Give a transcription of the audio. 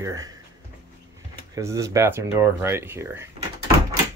Here. Because of this bathroom door right here.